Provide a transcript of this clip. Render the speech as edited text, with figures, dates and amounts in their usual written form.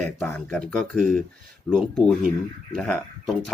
ตกต่างกันก็คือหลวงปู่หินนะฮะตรง